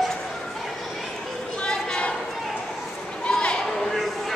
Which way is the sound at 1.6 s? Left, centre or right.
Centre.